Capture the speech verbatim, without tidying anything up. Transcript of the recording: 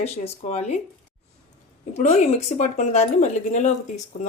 Paste చేసుకోవాలి. ఇప్పుడు ఈ మిక్సీ పట్టుకున్న దాన్ని మళ్ళీ గిన్నెలోకి తీసుకుందాం.